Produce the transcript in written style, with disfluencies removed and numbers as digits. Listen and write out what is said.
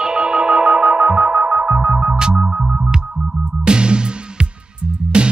(no speech)